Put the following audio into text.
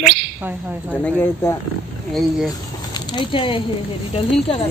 হয় হয়। যেনেকে এতিয়া এই যে।